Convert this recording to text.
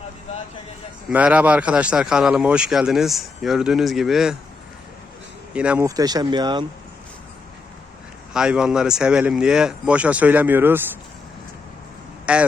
Merhaba arkadaşlar, kanalıma hoş geldiniz. Gördüğünüz gibi yine muhteşem bir an. Hayvanları sevelim diye boşa söylemiyoruz.